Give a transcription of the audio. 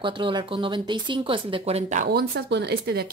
$4.95, es el de 40 onzas. Bueno, este de aquí.